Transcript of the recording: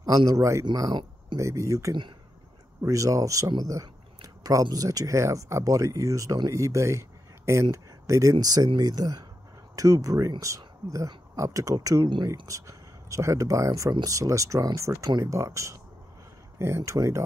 On the right mount, maybe you can resolve some of the problems that you have. I bought it used on eBay, and they didn't send me the tube rings, the optical tube rings. So I had to buy them from Celestron for 20 bucks. And $20.